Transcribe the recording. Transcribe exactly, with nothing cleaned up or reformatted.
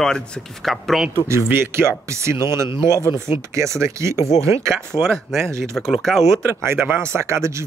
Hora disso aqui ficar pronto, de ver aqui, ó, piscinona nova no fundo, porque essa daqui eu vou arrancar fora, né? A gente vai colocar outra, ainda vai uma sacada de